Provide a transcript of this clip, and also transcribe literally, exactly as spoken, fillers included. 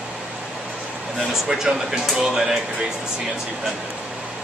And then a switch on the control that activates the C N C pendant.